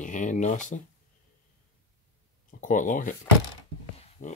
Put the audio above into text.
Your hand nicely. I quite like it.